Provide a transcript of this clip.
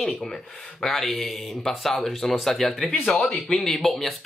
Come magari in passato ci sono stati altri episodi, quindi boh, mi aspetto.